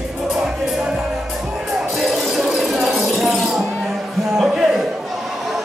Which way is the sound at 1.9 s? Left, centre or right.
Centre.